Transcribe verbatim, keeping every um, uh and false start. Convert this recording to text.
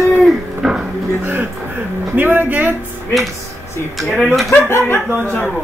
Hindi mo na gets? Migs, i-reload mo yung grenade launcher mo.